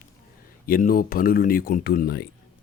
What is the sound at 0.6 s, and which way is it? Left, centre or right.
Speech, left.